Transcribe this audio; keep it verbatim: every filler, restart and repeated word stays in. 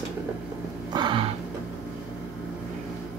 (no speech)